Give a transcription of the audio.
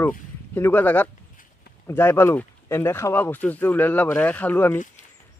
সেনেকুৱা জেগাত যাই পালোঁ। এনে খাৱা বস্তু চস্তু ওলাই ওলাই বঢ়িয়াকৈ খালোঁ আমি।